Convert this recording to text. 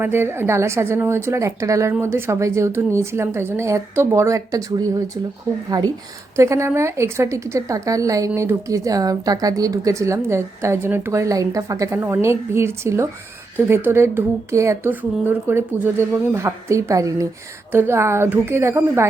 আমাদের ডালা সাজানো হয়েছিল, আর একটা ডালার মধ্যে সবাই যেহেতু নিয়েছিলাম তাই জন্য এত বড় একটা ঝুড়ি হয়েছিল, খুব ভারী। তো এখানে আমরা এক্সট্রা টিকিটের টাকার লাইনে ঢুকিয়ে টাকা দিয়ে ঢুকেছিলাম, তাই জন্য একটুখানি লাইনটা ফাঁকা, কেন অনেক ভিড় ছিল। তো ভেতরে ঢুকে এত সুন্দর করে পুজো দেবো আমি ভাবতেই পারিনি। তো ঢুকে দেখো আমি।